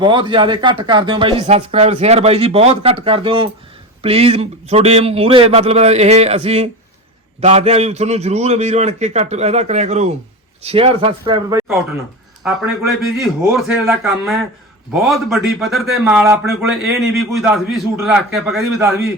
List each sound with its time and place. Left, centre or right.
0.0 s a man's voice: centre
12.4 s speech: centre